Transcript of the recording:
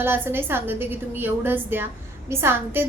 असं नाही सांगते की तुम्ही एवढंच द्या, मी सांगते.